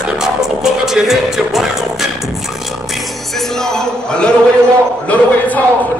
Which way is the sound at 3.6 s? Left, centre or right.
Centre.